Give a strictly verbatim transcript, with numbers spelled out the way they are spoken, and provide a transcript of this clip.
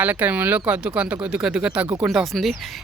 కాలక్రమంలో కొద్ది కొంత కొద్ది కొద్దిగా తగ్గుకుంటూ వస్తుంది.